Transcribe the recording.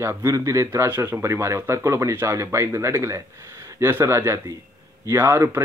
விருந்திலே திராட்சரசம் பரிமாற தற்கொலை பண்ணி சாவிலே பயந்து நடுங்கல. எஸ்தர் ராஜாத்தி யாரு?